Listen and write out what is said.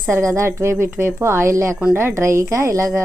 సరే కదా, అటువైపు ఇటువైపు ఆయిల్ లేకుండా డ్రైగా ఇలాగ.